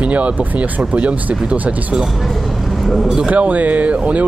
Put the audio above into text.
Pour finir sur le podium, c'était plutôt satisfaisant. Donc là, on est au